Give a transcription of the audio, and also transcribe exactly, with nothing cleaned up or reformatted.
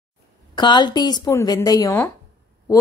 கால் teaspoon வெந்தயம்.